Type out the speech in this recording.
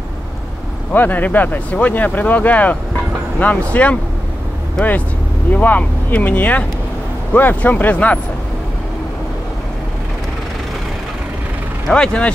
Ладно, ребята, сегодня я предлагаю нам всем, то есть и вам, и мне, кое в чем признаться. Давайте начнем.